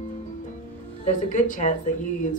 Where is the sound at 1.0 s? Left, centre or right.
Left.